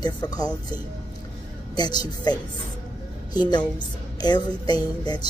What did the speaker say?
Difficulty that you face. He knows everything that